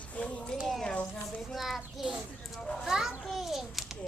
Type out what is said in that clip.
Mini, mini now, huh, baby? Walking. Walking.